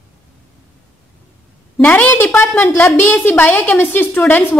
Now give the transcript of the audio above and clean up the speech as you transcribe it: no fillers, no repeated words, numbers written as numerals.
நிறைய டிபார்ட்மெண்ட்ல BSc biochemistry students.